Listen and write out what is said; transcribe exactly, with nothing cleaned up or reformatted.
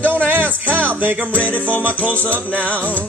Don't ask how, think I'm ready for my close-up now.